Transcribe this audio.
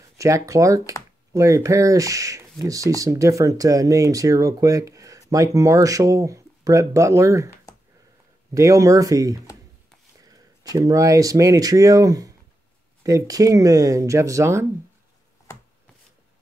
Jack Clark, Larry Parrish. You can see some different names here real quick. Mike Marshall, Brett Butler, Dale Murphy, Jim Rice, Manny Trillo, Dave Kingman, Jeff Zahn.